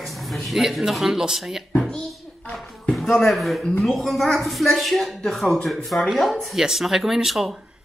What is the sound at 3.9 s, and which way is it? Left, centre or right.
Speech, centre.